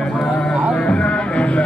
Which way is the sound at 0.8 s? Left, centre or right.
Left.